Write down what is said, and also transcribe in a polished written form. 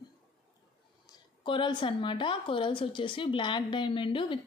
Corals అనమాట. Corals వచ్చేసి black diamond with